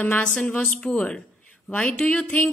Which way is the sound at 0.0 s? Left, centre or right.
Left.